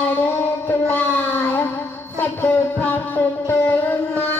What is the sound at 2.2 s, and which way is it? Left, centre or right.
Music, left.